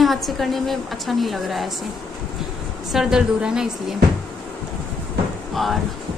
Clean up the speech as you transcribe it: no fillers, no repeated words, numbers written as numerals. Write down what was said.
हाथ से करने में अच्छा नहीं लग रहा है, ऐसे सर दर्द हो रहा है ना इसलिए। और।